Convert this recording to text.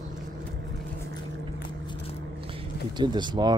He did this log